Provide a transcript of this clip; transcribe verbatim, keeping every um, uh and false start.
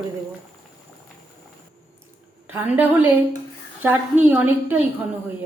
করে দেব। ঠান্ডা হলে চাটনি অনেকটাই ঘন হয়ে যাবে।